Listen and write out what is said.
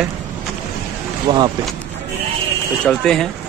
वहाँ पे तो चलते हैं।